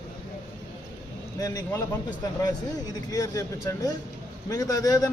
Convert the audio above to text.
నేను నీకు మళ్ళీ పంపిస్తాను రాసి, ఇది క్లియర్ చేయించండి. మిగతాది ఏదైనా.